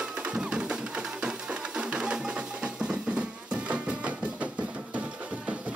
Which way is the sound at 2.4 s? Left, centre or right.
Right.